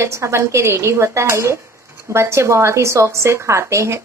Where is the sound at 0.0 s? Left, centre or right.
Right.